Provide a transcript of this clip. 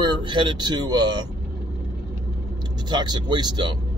We're headed to the toxic waste dump.